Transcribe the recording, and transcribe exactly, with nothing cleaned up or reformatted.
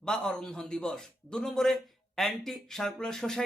বা অরন্ধন দিবস। দু নম্বরে anti circular society.